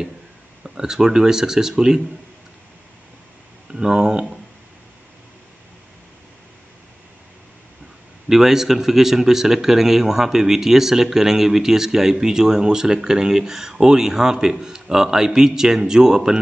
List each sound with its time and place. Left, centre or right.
0.7 s a man's voice: centre
3.7 s a man's voice: centre
8.3 s a man's voice: centre